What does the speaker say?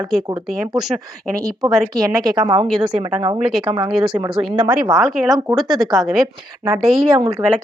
வாழ்க்கையை கொடுத்து, என் புருஷன் என்னை இப்போ வரைக்கும் என்ன கேட்காம அவங்க எதுவும் செய்ய மாட்டாங்க, அவங்கள கேட்காம நாங்கள் எதுவும் செய்ய மாட்டோம். ஸோ இந்த மாதிரி வாழ்க்கையெல்லாம் கொடுத்ததுக்காகவே நான் டெய்லி அவங்களுக்கு விளக்கு.